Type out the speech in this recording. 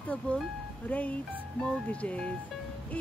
Rates mortgages.